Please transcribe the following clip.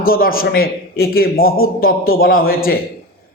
দর্শনে একে মহৎ তত্ত্ব বলা হয়েছে।